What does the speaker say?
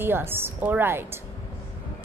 Us. Alright.